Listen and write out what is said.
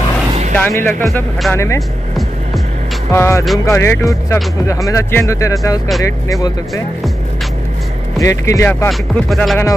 Time नहीं लगता सब हटाने में। और रूम का रेट वूट सब हमेशा चेंज होते रहता है, उसका रेट नहीं बोल सकते। रेट के लिए आपको आके खुद पता लगाना।